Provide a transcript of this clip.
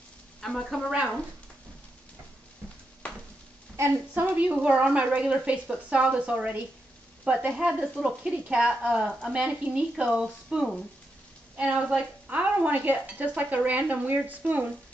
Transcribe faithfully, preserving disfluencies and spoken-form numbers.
I'm gonna come around. And some of you who are on my regular Facebook saw this already, but they had this little kitty cat, uh, a Maneki Neko spoon. And I was like, I don't wanna get just like a random weird spoon.